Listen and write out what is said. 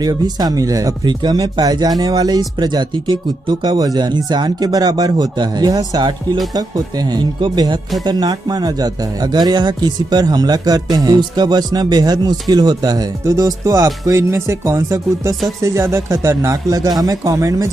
भी शामिल है। अफ्रीका में पाए जाने वाले इस प्रजाति के कुत्तों का वजन इंसान के बराबर होता है। यह 60 किलो तक होते हैं। इनको बेहद खतरनाक माना जाता है। अगर यह किसी पर हमला करते हैं तो उसका बचना बेहद मुश्किल होता है। तो दोस्तों, आपको इनमें से कौन सा कुत्ता सबसे ज्यादा खतरनाक लगा, हमें कमेंट में।